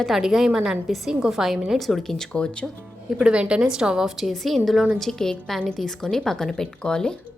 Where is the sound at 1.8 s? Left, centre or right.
Centre.